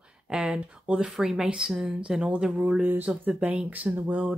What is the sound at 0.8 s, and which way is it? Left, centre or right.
Speech, right.